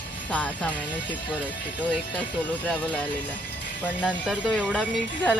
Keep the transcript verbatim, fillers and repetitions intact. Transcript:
सहा सहा महिने शिपवर असतो, तो एकटा सोलो ट्रॅव्हल आलेला. पण नंतर तो एवढा मिक्स झाला.